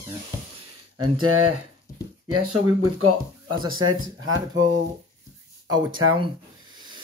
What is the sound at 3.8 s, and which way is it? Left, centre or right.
Speech, right.